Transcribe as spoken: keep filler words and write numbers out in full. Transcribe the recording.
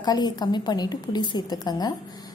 தக்காளியை கம்மி பண்ணிவிட்டு புளி சேர்த்துக்கோங்க.